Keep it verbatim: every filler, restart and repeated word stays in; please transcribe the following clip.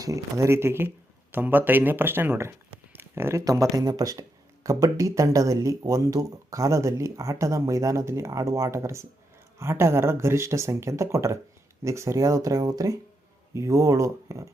ಅದೇ ರೀತಿಯಾಗಿ ತೊಂಬತ್ತೈದನೇ ಪ್ರಶ್ನೆ ನೋಡ್ರಿ. ಅದೇ ತೊಂಬತ್ತೈದನೇ ಪ್ರಶ್ನೆ, ಕಬಡ್ಡಿ ತಂಡದಲ್ಲಿ ಒಂದು ಕಾಲದಲ್ಲಿ ಆಟದ ಮೈದಾನದಲ್ಲಿ ಆಡುವ ಆಟಗಾರ ಆಟಗಾರರ ಗರಿಷ್ಠ ಸಂಖ್ಯೆ ಅಂತ ಕೊಟ್ಟರೆ. ಇದಕ್ಕೆ ಸರಿಯಾದ ಉತ್ತರ ಯಾವ್ದು ರೀ? ಏಳು.